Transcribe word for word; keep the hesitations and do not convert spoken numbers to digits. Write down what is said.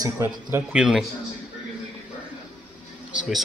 Cinquenta tranquilo, hein? Só.